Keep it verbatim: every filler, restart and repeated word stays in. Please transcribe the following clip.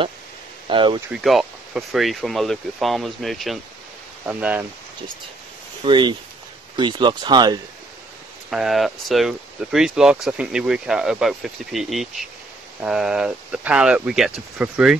Uh, which we got for free from our local farmers merchant, and then just three breezeblocks hive. Uh, so the breeze blocks, I think they work out about fifty p each. Uh, the pallet we get to, for free.